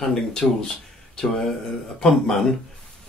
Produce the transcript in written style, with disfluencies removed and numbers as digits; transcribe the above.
Handing tools to a pump man.